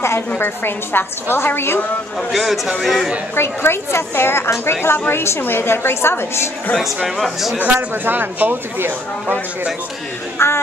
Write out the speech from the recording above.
The Edinburgh Fringe Festival. How are you? I'm good, how are you? Great, great set there and great collaboration with Grace Savage. Thanks very much. Incredible talent, both of you. Both of you. Thank you.